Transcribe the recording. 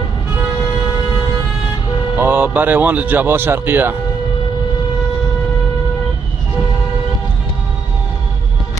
Berê wan li Cebha Şerqî ye.